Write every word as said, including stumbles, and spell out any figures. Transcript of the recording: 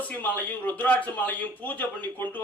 துளசி மாலையும் ருத்ராட்ச மாலையும் பூஜை பண்ணி கொண்டு.